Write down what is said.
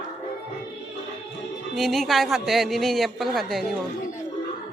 निनी काय खाते? निनी ॲपल खाते. नि.